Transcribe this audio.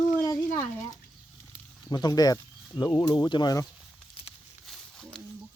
แล้วที่หลายอะ มันต้องแดดละอุละอุจะหน่อยเนาะ